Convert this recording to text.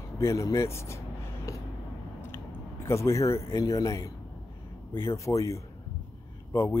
Be in the midst, because we're here in your name. We're here for you. Lord, we